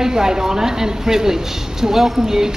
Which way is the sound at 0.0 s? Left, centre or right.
Right.